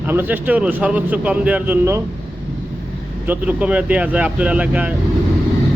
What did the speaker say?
আমরা চেষ্টা করবো সর্বোচ্চ কম দেওয়ার জন্য, যতটুকু কমে দেওয়া যায় আপনার এলাকায়।